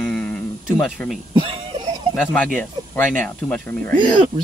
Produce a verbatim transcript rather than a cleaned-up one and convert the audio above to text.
Too much for me. That's my guess right now. Too much for me right now.